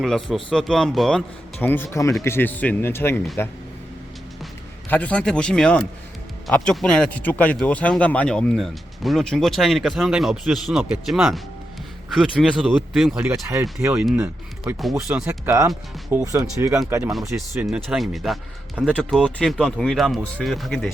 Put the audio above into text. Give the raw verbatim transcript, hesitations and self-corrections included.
글라스로서 또 한번 정숙함을 느끼실 수 있는 차량입니다. 가죽 상태 보시면 앞쪽뿐 아니라 뒤쪽까지도 사용감 많이 없는, 물론 중고 차량이니까 사용감이 없을 수는 없겠지만 그 중에서도 으뜸 관리가 잘 되어 있는 거의 고급스러운 색감, 고급스러운 질감까지 만나보실 수 있는 차량입니다. 반대쪽 도어 트림 또한 동일한 모습 확인되시죠.